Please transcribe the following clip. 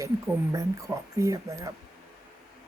เหรียญกลมแบนขอบเรียบนะครับ